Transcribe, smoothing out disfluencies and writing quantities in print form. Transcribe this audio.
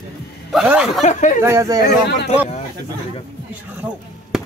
जाया जाया।